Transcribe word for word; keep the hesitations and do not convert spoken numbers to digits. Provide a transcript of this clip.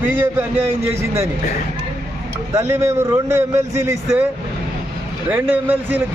BJP అన్యాయం చేసిందని. తల్లి, మేము రెండు ఎమ్మెల్సీలు ఇస్తే రెండు ఎమ్మెల్సీలు.